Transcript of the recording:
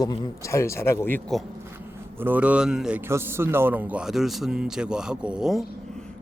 잘 자라고 있고, 오늘은 곁순 나오는 거 아들순 제거하고.